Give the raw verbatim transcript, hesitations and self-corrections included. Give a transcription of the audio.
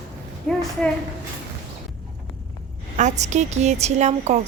কি হয়েছে? আজকে গিয়েছিলাম।